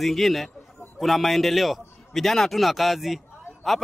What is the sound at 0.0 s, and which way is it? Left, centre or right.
Speech, centre.